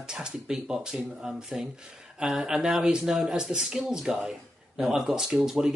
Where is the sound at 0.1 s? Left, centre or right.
Centre.